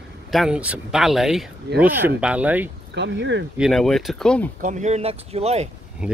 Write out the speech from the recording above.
Dance, ballet, Russian ballet. Come here. You know where to come. Come here next July.